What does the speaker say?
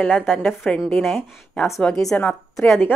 തന്റെ ഫ്രണ്ടിനെ യാസുവാഗി-ചാൻ അത്രയധികം.